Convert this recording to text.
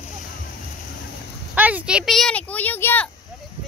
Ah, si JP yun, ikuyog yo.